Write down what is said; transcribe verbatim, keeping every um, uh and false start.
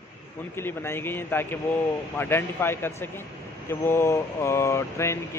उनके लिए बनाई गई हैं ताकि वो आइडेंटिफाई कर सकें कि वो ट्रेन की।